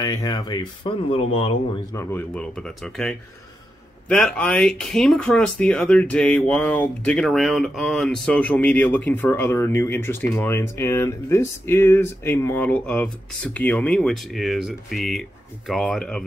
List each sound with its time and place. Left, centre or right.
0.0 s speech: centre
2.0 s speech: centre